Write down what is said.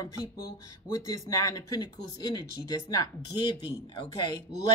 People with this Nine of Pentacles energy that's not giving, okay?